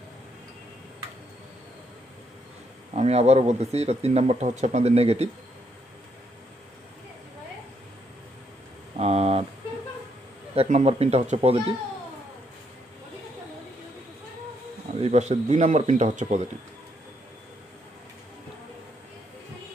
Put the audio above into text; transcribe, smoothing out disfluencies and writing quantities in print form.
আমি আবারও বলতেছি, এটা 3 নম্বরটা হচ্ছে আপনাদের নেগেটিভ, আর 1 নম্বর পিনটা হচ্ছে পজিটিভ, আর এই পাশে 2 নম্বর পিনটা হচ্ছে পজিটিভ।